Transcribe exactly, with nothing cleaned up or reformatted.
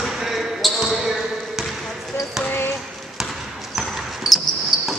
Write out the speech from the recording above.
Okay, one over here. One's this way.